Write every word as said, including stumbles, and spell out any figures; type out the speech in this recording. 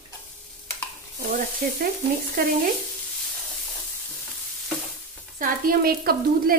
और अच्छे से मिक्स करेंगे। साथ ही हम एक कप दूध ले।